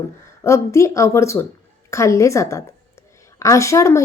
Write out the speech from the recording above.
अगदी आवर्जून खाल्ले जातात. आषाढ.